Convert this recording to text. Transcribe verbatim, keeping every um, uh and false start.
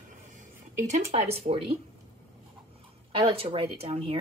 eight times five is forty. I like to write it down here.